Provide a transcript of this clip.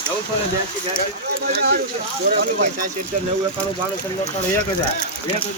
982, 82, 84, 86, 90, 91, 92, 93, 91, 1000.